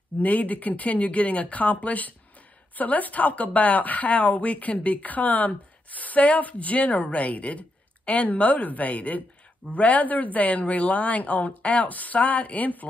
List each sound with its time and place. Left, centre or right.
0.2 s speech: left